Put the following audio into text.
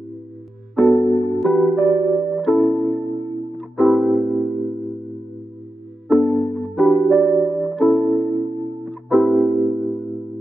(no speech)